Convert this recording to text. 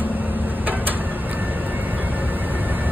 (no speech)